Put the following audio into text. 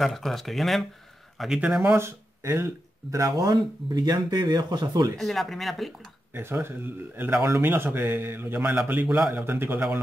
Las cosas que vienen. Aquí tenemos el dragón brillante de ojos azules. El de la primera película. Eso es, el dragón luminoso que lo llama en la película, el auténtico dragón.